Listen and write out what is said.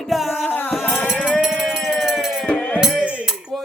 బిడ్డ. ఓ.